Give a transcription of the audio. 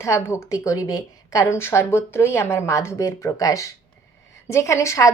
ভক্তি করিবে, কারণ সর্বত্রই আমার মাধবের প্রকাশ। যেখানে।